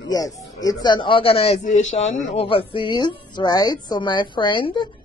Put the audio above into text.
Yes, it's an organization overseas, right? So my friend